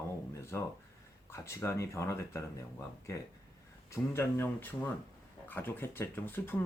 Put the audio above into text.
넘어오면서 가치관이 변화됐다는 내용과 함께 중장년층은 가족 해체 중 슬픔.